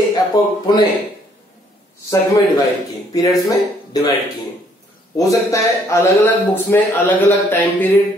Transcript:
Epoch पुनः शक में डिवाइड किए, पीरियड्स में डिवाइड किए। हो सकता है अलग अलग बुक्स में अलग अलग टाइम पीरियड।